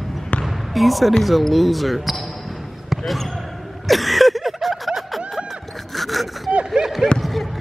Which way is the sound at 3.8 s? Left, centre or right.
Centre.